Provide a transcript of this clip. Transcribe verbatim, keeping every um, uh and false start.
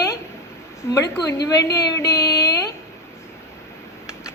നമ്മുടെ കുഞ്ഞുമണി എവിടെ?